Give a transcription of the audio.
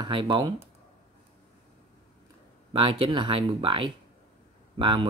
24, 39 là 27, 30.